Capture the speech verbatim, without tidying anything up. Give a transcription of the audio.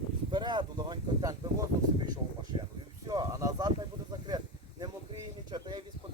Спереду легонько тент, би воздух собі йшов в машину. І все, а назад хай буде закритий. Не мокріє нічого, та я віз.